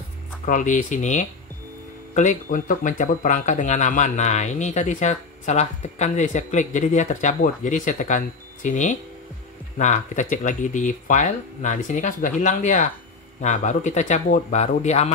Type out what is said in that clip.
Scroll di sini. Klik untuk mencabut perangkat dengan aman. Nah, ini tadi saya salah tekan, jadi saya klik, jadi dia tercabut. Jadi saya tekan sini. Nah, kita cek lagi di file. Nah, di sini kan sudah hilang dia. Nah, baru kita cabut, baru dia aman.